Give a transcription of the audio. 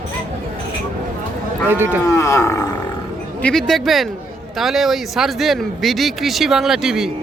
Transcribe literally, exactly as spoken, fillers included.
এই দুইটা টিভি দেখবেন তাহলে ওই সার্চ দিন বিডি কৃষি বাংলা টিভি।